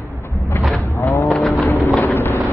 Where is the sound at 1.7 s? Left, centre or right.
Left.